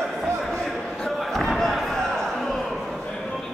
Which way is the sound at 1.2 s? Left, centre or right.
Centre.